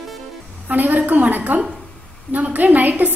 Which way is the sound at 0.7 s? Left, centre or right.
Right.